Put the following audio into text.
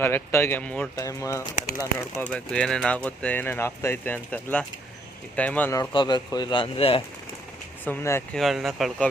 ಕರೆಕ್ಟಾಗಿ 3 ಟೈಮ್ ಎಲ್ಲ ನೋಡ್ಕೋಬೇಕು, ಏನೇನು ಆಗುತ್ತೆ ಏನೇನು ಆಗ್ತೈತೆ ಅಂತೆಲ್ಲ ಈ ಟೈಮಲ್ಲಿ ನೋಡ್ಕೋಬೇಕು. ಇಲ್ಲ ಅಂದರೆ ಸುಮ್ಮನೆ ಹಕ್ಕಿಗಳನ್ನ ಕಳ್ಕೊಬೇಕು.